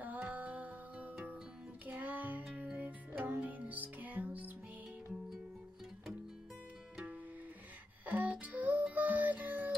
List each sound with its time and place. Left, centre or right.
0.0 s music: centre
8.0 s music: right